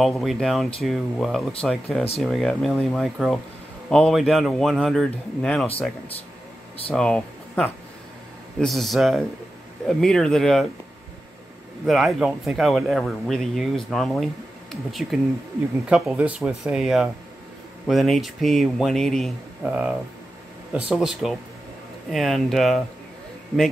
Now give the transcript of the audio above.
All the way down to, looks like, see, we got milli, micro, all the way down to 100 nanoseconds. So, this is a meter that I don't think I would ever really use normally, but you can couple this with an HP 180 oscilloscope and make.